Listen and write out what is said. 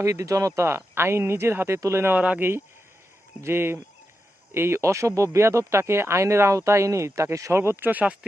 জনতা আইন নিজের হাতে তুলে নেওয়ার আগেই যে এই অসভ্য বেয়াদবটাকে আইনের আওতায় এনে তাকে সর্বোচ্চ শাস্তি।